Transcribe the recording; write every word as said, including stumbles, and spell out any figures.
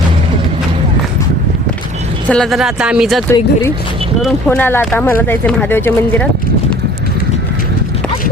चला तर आता आम्ही जातोय घरी. घरून फोन आला, आता आम्हाला जायचं महादेवाच्या मंदिरात.